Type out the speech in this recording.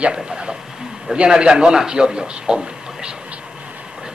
Preparado. El día de Navidad no nació Dios, hombre, por eso es.